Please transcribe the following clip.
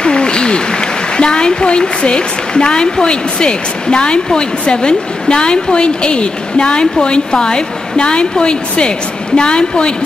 9 2 9.6, 9.6, 9.7, 9.8, 9.5, 9.6, 9.